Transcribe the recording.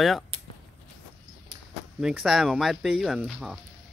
មានខ្សែ1ម៉ែត្រ2បានហោះ។